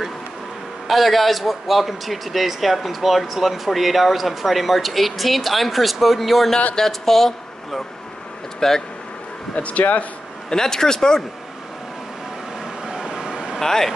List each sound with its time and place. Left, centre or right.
0.8 s a man's voice: centre
9.6 s speech: left
10.5 s speech: centre
12.8 s vehicle: centre
13.6 s speech: centre